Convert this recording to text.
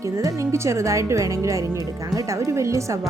നിങ്ങൾക്ക് ചെറുതായിട്ട് വേണമെങ്കിലും അരിഞ്ഞെടുക്കാം കേട്ടോ. ഒരു വലിയ സവാള.